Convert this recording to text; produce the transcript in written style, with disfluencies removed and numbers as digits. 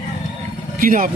কি না?